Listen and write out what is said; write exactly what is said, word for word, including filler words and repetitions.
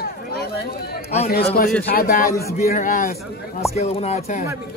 My case question is how bad is beating her ass on a scale of one out of ten?